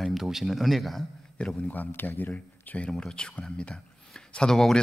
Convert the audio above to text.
하나님 도우시는 은혜가 여러분과 함께하기를 주의 이름으로 축원합니다. 사도 바울의